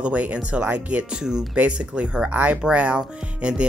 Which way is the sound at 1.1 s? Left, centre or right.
Centre.